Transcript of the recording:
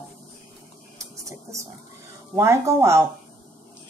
Let's take this one. Why go out?